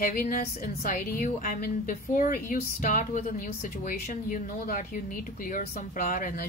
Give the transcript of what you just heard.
Heaviness inside you. I mean, before you start with a new situation, you know that you need to clear some prior energy.